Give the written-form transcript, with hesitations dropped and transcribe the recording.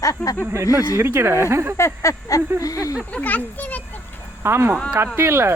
என்ன சிரிக்கிற? ஆமாம், கத்தி இல்லை.